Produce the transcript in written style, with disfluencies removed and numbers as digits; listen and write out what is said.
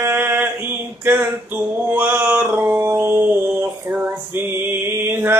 والروح فيها.